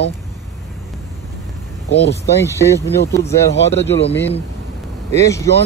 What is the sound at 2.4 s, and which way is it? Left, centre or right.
Speech, centre.